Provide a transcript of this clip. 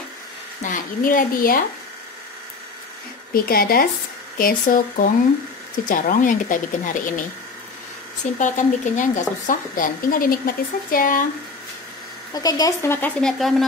Nah, inilah dia picadas queso con chicharrón yang kita bikin hari ini. Simpel kan bikinnya, nggak susah dan tinggal dinikmati saja. Oke guys, terima kasih banyak telah menonton.